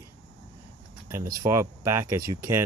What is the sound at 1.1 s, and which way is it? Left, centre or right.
Speech, centre.